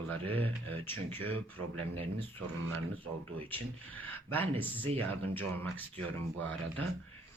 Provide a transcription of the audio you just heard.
Çünkü problemleriniz, sorunlarınız olduğu için ben de size yardımcı olmak istiyorum bu arada.